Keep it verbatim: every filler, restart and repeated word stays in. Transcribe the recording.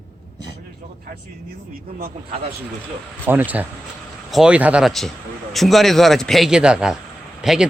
아니, 저거 달 수 있는, 있는 만큼 다 다신 거죠? 어느 차? 거의 다 달았지. 중간에도 달았지. 백에다가. 백엔.